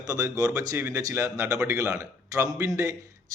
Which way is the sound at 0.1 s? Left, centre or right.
Right.